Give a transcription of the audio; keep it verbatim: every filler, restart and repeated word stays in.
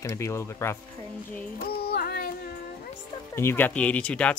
Gonna be a little bit rough. Cringy. Ooh, I'm... And you've got the eighty-two dots.